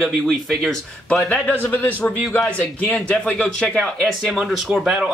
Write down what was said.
WWE figures. But that does it for this review, guys. Again, definitely go check out SM underscore battle.